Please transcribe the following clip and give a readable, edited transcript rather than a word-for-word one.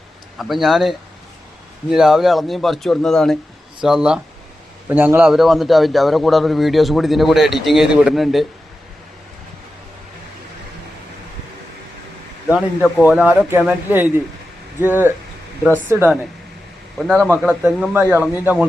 അപ്പം ഞാൻ ഇനി രാവിലെ ഇളനീ പറിച്ചു കൊടുക്കുന്നതാണ് ഇൻഷാ അല്ലാ. അപ്പം ഞങ്ങൾ അവരെ വന്നിട്ട് അവരെ കൂടെ ഒരു വീഡിയോസും കൂടി ഇതിന്റെ കൂടെ എഡിറ്റിങ് ചെയ്ത് വിടുന്നുണ്ട്. ഇതാണ് എന്റെ കോലാരോ കമൻറ്റിൽ എഴുതി ഇജ്ജ് ഡ്രസ്സ് ഇടാൻ. പൊന്നാര മക്കളെ, തെങ്ങുമ്മ ഇളനീന്റെ മുകളിൽ.